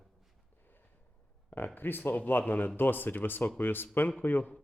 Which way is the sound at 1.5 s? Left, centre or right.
Left.